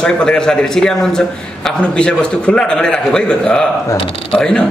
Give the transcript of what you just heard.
सबै पत्रकार साथीहरू चिरिहाल्नुहुन्छ, आफ्नो विषयवस्तु खुल्ला ढङ्गले राखे भइगयो त, होइन?